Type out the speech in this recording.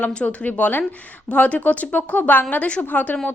আলম চৌধুরী বলেন, ভারতীয় কর্তৃপক্ষ বাংলাদেশ ও ভারতের মধ্যে।